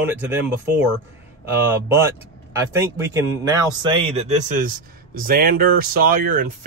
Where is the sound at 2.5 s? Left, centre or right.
Centre.